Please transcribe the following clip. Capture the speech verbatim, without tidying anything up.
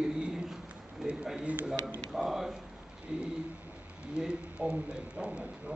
Dirige les cahiers de l'arbitrage et qui est en même temps maintenant.